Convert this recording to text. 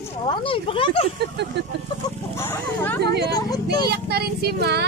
Ano, Naiyak na rin si Ma.